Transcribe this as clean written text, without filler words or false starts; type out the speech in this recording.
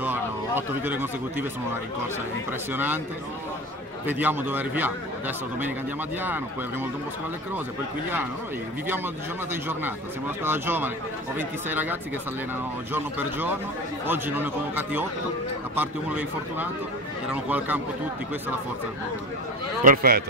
8 vittorie consecutive sono una rincorsa impressionante. Vediamo dove arriviamo. Adesso domenica andiamo a Diano, poi avremo il Don Bosco alle Crose, poi il Quiliano. Noi viviamo di giornata in giornata, siamo una squadra giovane, ho 26 ragazzi che si allenano giorno per giorno. Oggi non ne ho convocati 8, a parte uno che è infortunato, erano qua al campo tutti, questa è la forza del popolo. Perfetto.